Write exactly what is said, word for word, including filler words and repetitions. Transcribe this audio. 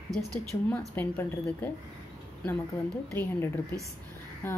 Just சும்மா spend பண்ணுறதுக்கு நமக்கு வந்து three hundred rupees.